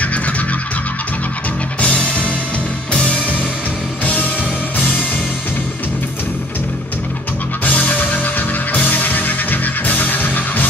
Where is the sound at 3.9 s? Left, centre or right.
Left.